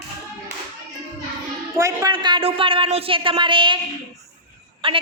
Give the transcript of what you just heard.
કોઈ પણ કાર્ડ ઉપાડવાનું છે તમારે. અને.